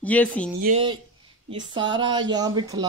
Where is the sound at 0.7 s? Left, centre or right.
Centre.